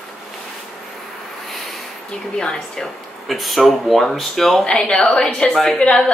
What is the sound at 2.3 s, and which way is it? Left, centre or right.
Speech, centre.